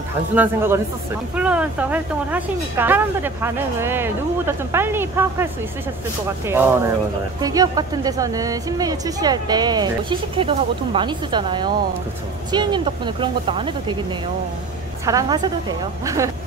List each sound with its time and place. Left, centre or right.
0.3 s speech: centre
15.0 s speech: centre